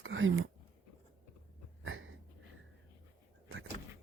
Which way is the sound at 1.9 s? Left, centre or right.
Right.